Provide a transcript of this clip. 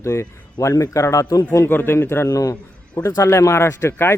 Valmik कराडातून phone करतोय मित्रांनो. कुठं चाललाय महाराष्ट्र? काय?